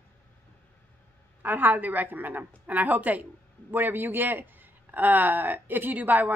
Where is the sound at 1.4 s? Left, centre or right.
Right.